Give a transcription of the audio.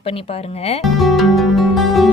பண்ணி பாருங்கள்.